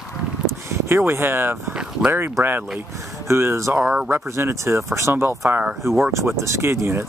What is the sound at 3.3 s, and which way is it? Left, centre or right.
Speech, right.